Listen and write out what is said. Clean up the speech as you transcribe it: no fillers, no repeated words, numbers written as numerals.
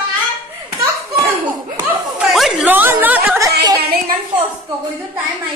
ঐ ল ল, তহঁতে তাইৰ কাৰণে ইমান কষ্ট কৰিছো, তাই।